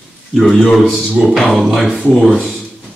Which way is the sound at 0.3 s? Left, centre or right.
Centre.